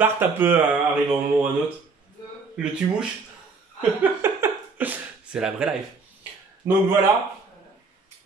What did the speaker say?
Parte un peu, arrive un moment ou un autre. Le tue-mouche. C'est la vraie life. Donc voilà.